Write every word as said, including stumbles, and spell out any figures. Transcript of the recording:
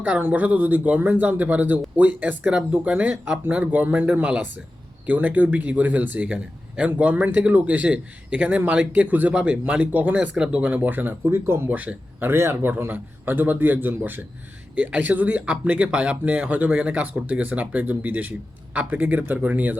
কারণবশত যদি গভর্নমেন্ট জানতে পারে যে ওই স্ক্র্যাপ দোকানে আপনার গভর্নমেন্টের মাল আছে, কেউ না কেউ বিক্রি করে ফেলছে এখানে, এখন গভর্নমেন্ট থেকে লোক এসে এখানে মালিককে খুঁজে পাবে। মালিক কখনো স্ক্র্যাপ দোকানে বসে না, খুবই কম বসে, রেয়ার ঘটনা, হয়তো বা দুই একজন বসে। আইসা যদি আপনাকে পায়, আপনি হয়তো এখানে কাজ করতে গেছেন, আপনি একজন বিদেশি, আপনাকে গ্রেপ্তার করে নিয়ে যাবে।